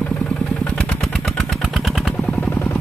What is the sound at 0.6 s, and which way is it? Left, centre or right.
Motorcycle, centre.